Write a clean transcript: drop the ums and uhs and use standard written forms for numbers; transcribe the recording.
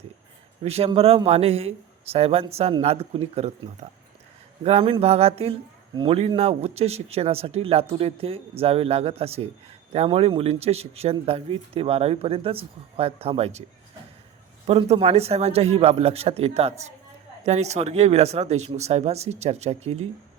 विश्वंभरराव माने हे साहेबांचा नाद कुणी करत नव्हता. ग्रामीण भागातील मुलींना उच्च शिक्षणासाठी लातूर येथे जावे लागत असे. त्यामुळे मुलींचे शिक्षण 10वी ते 12वीपर्यंतच थांबायचे. परंतु माने साहेबांच्या ही बाब लक्षात येताच त्यांनी स्वर्गीय विलासराव देशमुख साहेबांशी चर्चा केली.